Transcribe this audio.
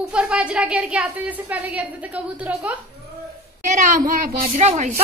ऊपर बाजरा घेर के आते जैसे पहले घेरते थे कबूतरों को। ये रहा हमारा बाजरा भाई।